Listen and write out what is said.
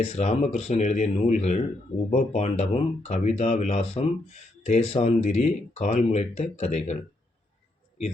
S. Ramakrishnan எழுதிய நூல்கள் உபபாண்டவம், கவிதா விலாசம், தேசாந்திரி, கால் முளைத்த கதைகள்.